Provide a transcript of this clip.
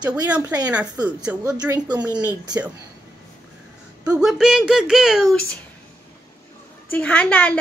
So we don't play in our food, so we'll drink when we need to. But we're being good girls. Say hi, Lila.